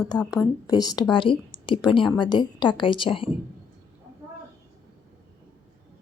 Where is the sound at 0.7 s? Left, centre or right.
Centre.